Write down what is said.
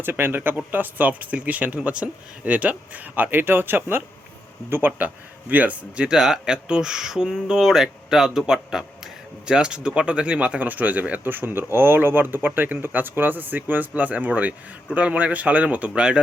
হচ্ছে প্যান্টের কাপড়টা, সফট সিল্কি শ্যান্টেন পাচ্ছেন এটা। আর এটা হচ্ছে আপনার দুপাট্টা ভিউয়ার্স, যেটা এত সুন্দর একটা দুপাট্টা, জাস্ট দুপাট্টা দেখলেই মাথা নষ্ট হয়ে যাবে, এত সুন্দর। অল ওভার দুপাট্টায় কিন্তু কাজ করা আছে, sequence plus embroidery, total মনে একটা শালের মতো ব্রাইডাল।